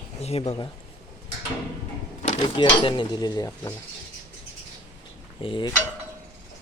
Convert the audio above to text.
हे बघा, हे गिअर त्यांनी दिलेले आहे आपल्याला. एक.